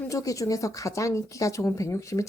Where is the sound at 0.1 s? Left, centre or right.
Left.